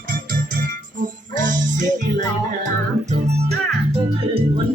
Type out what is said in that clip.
พบรักสิวิไลน้ำตก 5 พืชผล